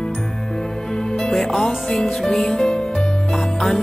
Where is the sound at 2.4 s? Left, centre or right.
Left.